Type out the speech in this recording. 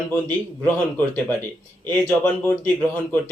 বন্দি গ্রহণ করতে পারে। এই জবানবন্দি গ্রহণ করতে।